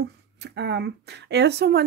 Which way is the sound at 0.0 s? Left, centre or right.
Right.